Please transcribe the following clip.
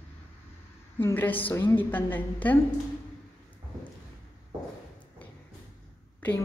Ingresso indipendente. Primo.